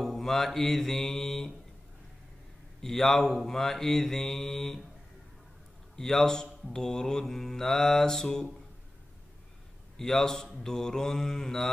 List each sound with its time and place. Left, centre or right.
0.0 s mantra: centre
2.8 s mantra: centre
5.9 s mantra: centre
9.9 s mantra: centre